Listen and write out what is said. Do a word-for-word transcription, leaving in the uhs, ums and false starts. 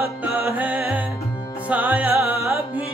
है, साया भी।